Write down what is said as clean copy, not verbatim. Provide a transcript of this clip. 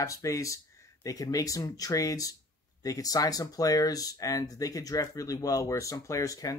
Space. They can make some trades. They could sign some players, and they could draft really well, where some players can